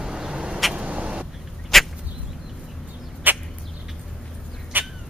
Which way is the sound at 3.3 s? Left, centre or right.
Right.